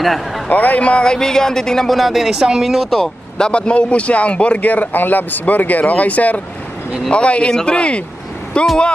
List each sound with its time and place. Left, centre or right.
0.5 s speech: left; by 2.7 s centre
2.7 s speech: centre
3.3 s speech: centre